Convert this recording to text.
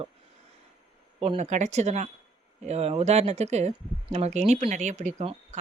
ஒன்று கிடச்சிதுன்னா, உதாரணத்துக்கு நமக்கு இனிப்பு நிறைய பிடிக்கும்.